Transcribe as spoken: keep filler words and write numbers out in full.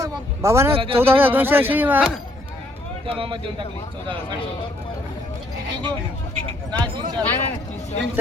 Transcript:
बाबांना चौदा हजार दोनशे शेळी. त्या मामा देऊन टाकली चौदा, साडे चौदा. नाही, तीन चार.